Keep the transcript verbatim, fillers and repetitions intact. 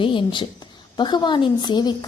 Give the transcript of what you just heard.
என்று. பகவானின் சேவைக்கு.